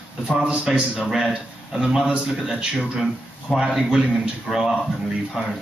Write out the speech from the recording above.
The fathers' faces are red, and the mothers look at their children, quietly willing them to grow up and leave home.